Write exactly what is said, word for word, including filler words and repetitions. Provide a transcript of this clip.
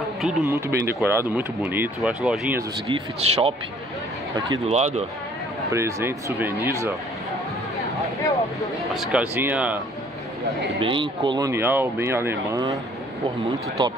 Tudo muito bem decorado, muito bonito. As lojinhas dos gift shop aqui do lado, ó. Presentes, souvenirs, ó. As casinhas bem colonial, bem alemã. Por muito top.